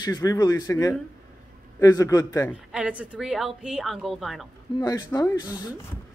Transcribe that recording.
She's re-releasing it. Is a good thing. And it's a 3 LP on gold vinyl. Nice, nice.